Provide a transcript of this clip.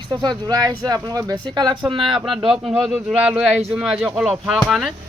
যোৰা আহিছে। আপোনালোকৰ বেছি কালেকশ্যন নাই, আপোনাৰ 10-15 যোৰ যোৰা লৈ আহিছোঁ মই আজি অকল অফাৰৰ কাৰণে।